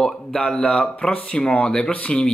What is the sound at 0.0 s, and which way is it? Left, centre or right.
Speech, left.